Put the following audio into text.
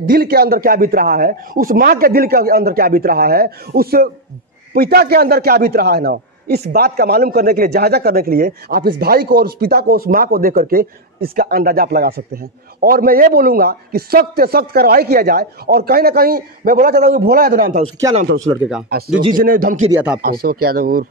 दिल के अंदर क्या बीत रहा है, उस माँ के दिल के अंदर क्या बीत रहा है, उस पिता के अंदर क्या बीत रहा है ना, इस बात का मालूम करने के लिए, जायजा करने के लिए आप इस भाई को और उस पिता को, उस माँ को देख करके इसका अंदाजा आप लगा सकते हैं। और मैं ये बोलूँगा कि सख्त से सख्त कार्रवाई किया जाए। और कहीं ना कहीं मैं बोलना चाहता हूँ, भोला यादव नाम था उसका, क्या नाम था उस लड़के का जो जिसने धमकी दिया था आपको? अशोक यादव।